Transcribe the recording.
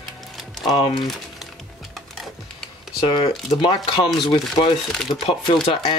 So the mic comes with both the pop filter